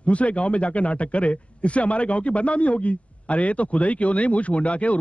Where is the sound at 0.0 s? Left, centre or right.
Left.